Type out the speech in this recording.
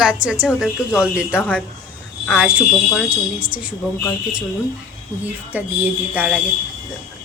গাছ আছে, ওদেরকেও জল দিতে হয়। আর শুভঙ্করও চলে এসছে, শুভঙ্করকে চলুন গিফটটা দিয়ে দিই তার আগে।